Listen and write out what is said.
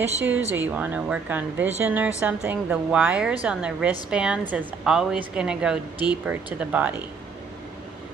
Issues or you want to work on vision or something, the wires on the wristbands is always going to go deeper to the body.